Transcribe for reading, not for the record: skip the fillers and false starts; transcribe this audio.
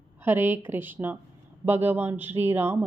Hare Krishna. Bhagavan Sri Raman.